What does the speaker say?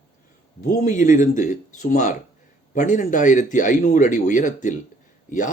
பூமியிலிருந்து சுமார் 12,500 அடி உயரத்தில்.